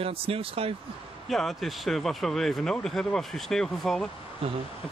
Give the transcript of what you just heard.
Aan het sneeuw schuiven? Ja, het was wel weer even nodig, hè. Er was weer sneeuw gevallen. Het